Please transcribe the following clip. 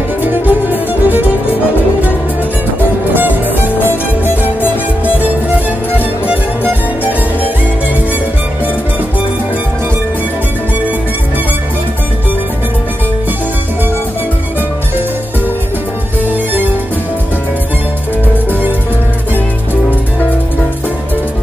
(no speech)